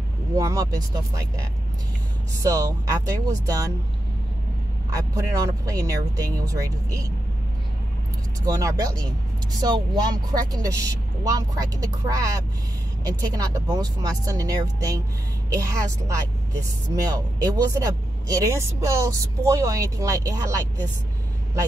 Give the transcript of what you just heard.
Warm up and stuff like that. So after it was done, I put it on a plate and everything. It was ready to eat, to go in our belly. So while I'm cracking the crab and taking out the bones for my son and everything, it has like this smell. It didn't smell spoiled or anything. Like it had like this, like